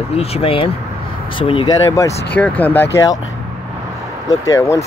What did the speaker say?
Each van. So when you got everybody secure, come back out. Look there, one.